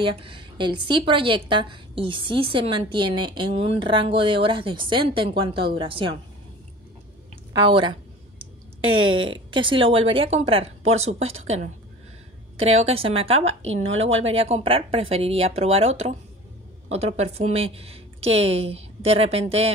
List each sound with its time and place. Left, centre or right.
0.0 s a woman's voice: right
7.5 s a woman's voice: right
9.1 s a woman's voice: right